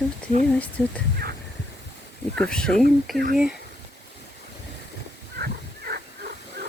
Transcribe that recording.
Тут і ось тут і кувшинки є.